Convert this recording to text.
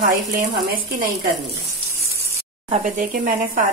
High flame हमें इसकी नहीं करनी है। अब देखिए मैंने सारे